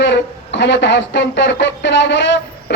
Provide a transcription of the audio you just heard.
ক্ষমতা হস্তান্তর করতে না পারে।